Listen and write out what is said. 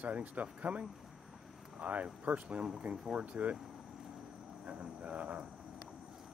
Exciting stuff coming. I personally am looking forward to it, and.